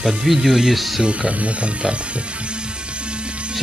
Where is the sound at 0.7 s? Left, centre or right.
Centre.